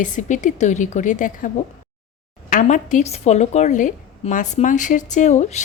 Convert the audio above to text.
রেসিপিটি তৈরি করে দেখাবো। আমার টিপস ফলো করলে মাছ মাংসের চেয়েও।